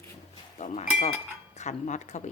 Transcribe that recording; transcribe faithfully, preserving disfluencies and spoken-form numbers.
ต่อมาก็ขันน็อตเข้าไป